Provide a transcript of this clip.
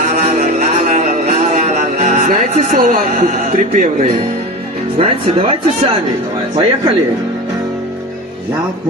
Знаете слова припевные? Знаете? Давайте сами. Давайте. Поехали. Я.